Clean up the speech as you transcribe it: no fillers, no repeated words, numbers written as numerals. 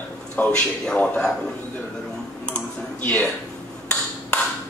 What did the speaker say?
Oh shit, yeah, I don't want that happening. Just did a little one. You know what I'm saying? Yeah.